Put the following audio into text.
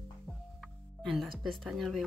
En las pestañas voy a